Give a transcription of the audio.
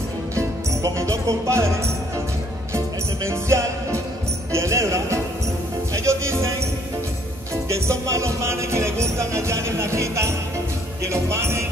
Con mis dos compadres, el Demencial y el Ebra. Ellos dicen que son más los manes que le gustan a Yanni Flaquita que los manes.